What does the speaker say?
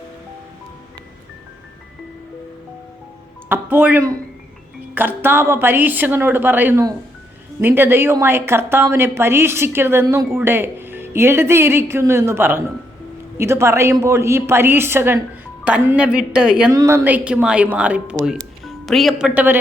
അപ്പോഴും കർത്താവ് പരീക്ഷകനോട് പറയുന്നു, നിന്റെ ദൈവമായ കർത്താവിനെ പരീക്ഷിക്കരുതെന്നും കൂടെ എഴുതിയിരിക്കുന്നു എന്ന് പറഞ്ഞു. ഇത് പറയുമ്പോൾ ഈ പരീക്ഷകൻ തന്നെ വിട്ട് എന്നേക്കുമായി മാറിപ്പോയി. പ്രിയപ്പെട്ടവരെ,